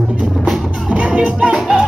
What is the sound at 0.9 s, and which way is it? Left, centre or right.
Music, right.